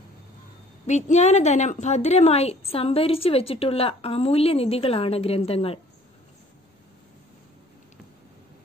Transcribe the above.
വിജ്ഞാനധനം ഭദ്രമായി സംഭരിച്ചു വച്ചിട്ടുള്ള അമൂല്യനിധികളാണ് ഗ്രന്ഥങ്ങൾ.